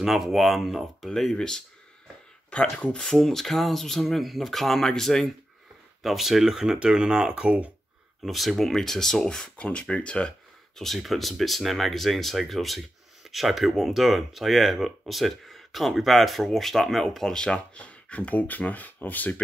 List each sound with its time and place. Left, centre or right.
0.0 s speech: centre
1.3 s speech: centre
2.8 s speech: centre
6.0 s speech: centre; by 7.7 s right
8.2 s speech: centre; by 10.3 s left
11.1 s speech: centre
17.7 s speech: left